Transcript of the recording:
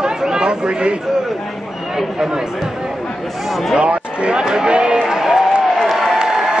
Come on, Griggy. Nice kick, Griggy.